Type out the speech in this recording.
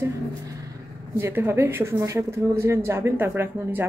যেতে হবে। শ্বশুরমশাই প্রথমে বলেছিলেন যাবেন, তারপর এখন উনি যাবেন।